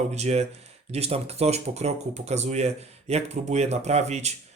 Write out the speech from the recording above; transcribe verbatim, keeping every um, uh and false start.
gdzie gdzieś tam ktoś po kroku pokazuje, jak próbuje naprawić.